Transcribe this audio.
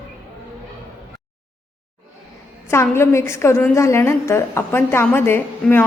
चांगलं मिक्स करून झाल्यानंतर आपण त्यामध्ये.